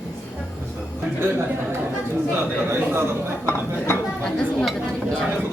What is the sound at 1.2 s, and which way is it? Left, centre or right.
A man's voice, right.